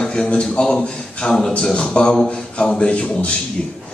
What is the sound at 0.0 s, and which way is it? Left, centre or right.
A man's voice, centre.